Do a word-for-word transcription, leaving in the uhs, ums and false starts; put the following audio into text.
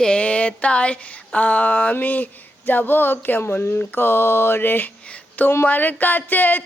তাই আমি যাব কেমন করে তোমার কাছে।